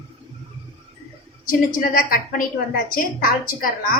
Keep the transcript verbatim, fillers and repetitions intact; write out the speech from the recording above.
சின்ன சின்னதாக கட் பண்ணிட்டு வந்தாச்சு. தாளிச்சுக்கரலாம்.